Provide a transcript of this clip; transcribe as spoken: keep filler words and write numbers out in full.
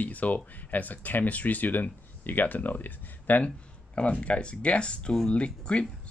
So as a chemistry student, you got to know this. Then come on guys, gas to liquid.